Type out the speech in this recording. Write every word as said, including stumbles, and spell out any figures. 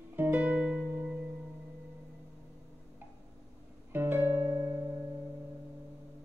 (no speech)